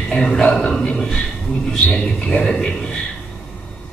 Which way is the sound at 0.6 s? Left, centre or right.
Centre.